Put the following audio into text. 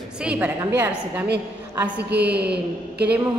Sí, para cambiarse también. Así que queremos.